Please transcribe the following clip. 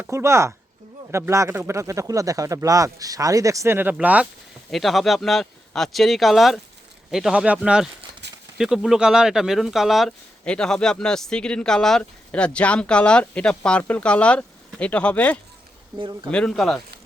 খুলবা? এটা ব্ল্যাক, এটা এটা খোলা দেখাও। এটা ব্ল্যাক শাড়ি দেখছেন, এটা ব্ল্যাক। এটা হবে আপনার চেরি কালার, এটা হবে আপনার পিকো ব্লু কালার, এটা মেরুন কালার, এটা হবে আপনার sea green colour, এটা জাম কালার, এটা পার্পল কালার, এটা হবে মেরুন কালার।